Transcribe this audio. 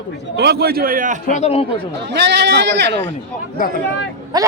তোমার কইছি ভাইয়া। 6000 করেছে ভাই। না ভাই, তাহলে হবে না। দাও তাহলে।